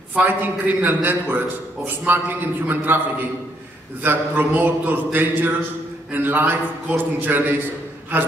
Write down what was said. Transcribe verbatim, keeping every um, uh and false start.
Fighting criminal networks of smuggling and human trafficking that promote those dangerous and life-costing journeys has.